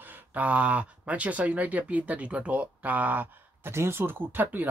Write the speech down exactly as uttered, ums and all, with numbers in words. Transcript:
ဒါ Manchester United ပရိသတ်တွေအတွက်တော့ဒါသတင်းဆိုးတစ်ခုထပ်တွေ့